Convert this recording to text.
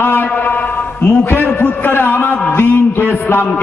মুখের ফুৎকারে আমার দিনকে ইসলামকে।